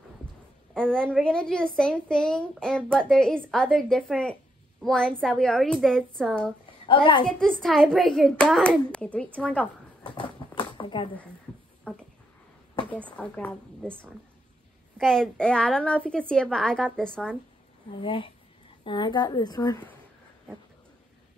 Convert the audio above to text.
And then we're gonna do the same thing, but there is other different ones that we already did. So let's get this tiebreaker done. Okay, 3, 2, 1, go. I got this one. Okay, I guess I'll grab this one. Okay, yeah, I don't know if you can see it, but I got this one. Okay, and I got this one. Yep.